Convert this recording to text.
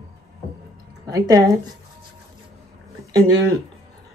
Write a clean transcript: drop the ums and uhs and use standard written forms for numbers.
Like that. And then